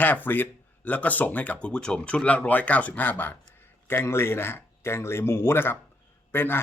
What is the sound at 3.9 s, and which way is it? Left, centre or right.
A man's voice, left.